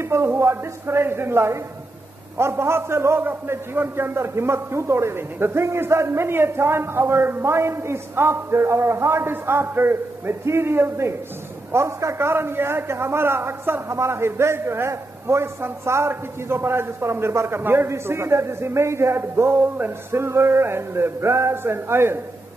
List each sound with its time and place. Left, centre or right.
0.0 s a man's voice: right